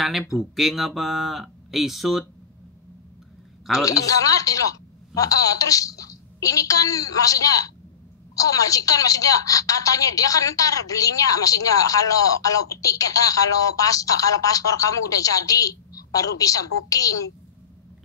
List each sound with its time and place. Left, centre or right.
0.0 s speech: centre
3.8 s a woman's voice: centre